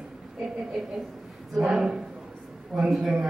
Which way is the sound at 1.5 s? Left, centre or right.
Centre.